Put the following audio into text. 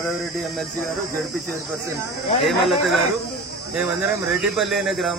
Reddy MLC గారు, ZP chairperson Hemalatha గారు, మేమందరం రెడ్డిపల్లి అనే గ్రామం.